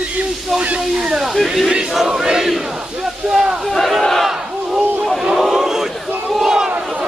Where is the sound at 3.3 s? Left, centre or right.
Centre.